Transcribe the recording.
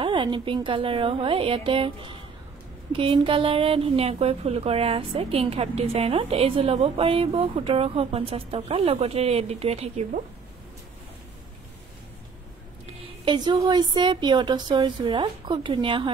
ৰাণী pink কালাৰৰ হয়। ইয়াতে গ্ৰীণ কালাৰে ধুনীয়াকৈ ফুল কৰা আছে কিং খাপ ডিজাইনত। এইযোৰ ল'ব পাৰিব 1750 টকা, লগতে ৰেডি টুৱে থাকিব। এইযোৰ হৈছে পিয়ৰ টচৰ যোৰা, খুব ধুনীয়া হয়।